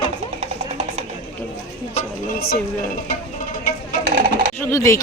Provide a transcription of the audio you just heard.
German সেভরার শুধু দেখি।